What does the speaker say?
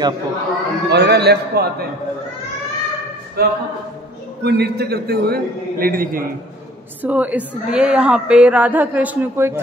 आपको। और अगर लेफ्ट को आते हैं तो आपको कोई नृत्य करते हुए लेडी दिखेगी। इसलिए यहाँ पे राधा कृष्ण को एक।